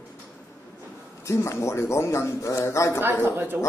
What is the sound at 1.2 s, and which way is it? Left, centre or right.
A man's voice, left.